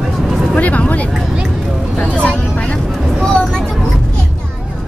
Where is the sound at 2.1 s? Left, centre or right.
Left.